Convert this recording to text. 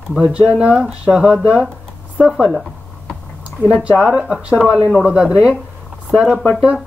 ಭಜನ, ಶಹದ, ಸಫಲ. ಇನ್ನು ಚಾರ್ ಅಕ್ಷರವಾಲೆ ನೋಡೋದಾದ್ರೆ ಸರಪಟ.